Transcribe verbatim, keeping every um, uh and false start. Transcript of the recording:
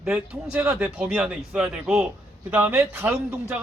내 통제가 내 범위 안에 있어야 되고, 그 다음에 다음 동작.